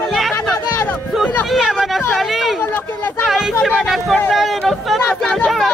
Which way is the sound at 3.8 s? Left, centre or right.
Centre.